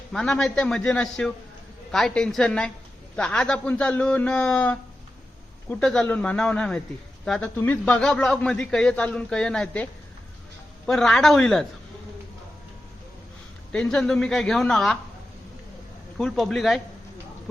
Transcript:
मला माहिती आहे मजे नशीव, काय टेन्शन नाही. तर आज आपण चालून कुठं चालून म्हणावं नाही माहिती. तर आता तुम्हीच बघा ब्लॉगमध्ये कय चालून कय नाही ते, पण राडा होईलच. टेन्शन तुम्ही काय घेऊ नका. फुल पब्लिक आहे.